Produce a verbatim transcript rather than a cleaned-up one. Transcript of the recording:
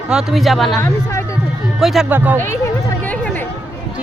হ্যাঁ, তুমি যাবা না। আমি সাইডে থাকি। কই থাকবা কও? এইখানে থাকি, এইখানে।